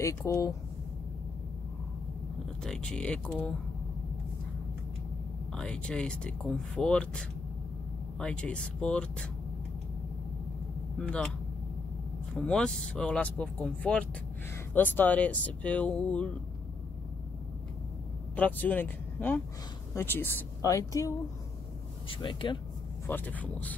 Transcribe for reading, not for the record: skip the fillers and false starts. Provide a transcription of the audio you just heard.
Eco. Aici e Eco. Aici este confort. Aici e sport. Da. Frumos. O las pe confort. Ăsta are SP-ul tracțiune, da? Aici e IT-ul. Șmecher. Foarte frumos.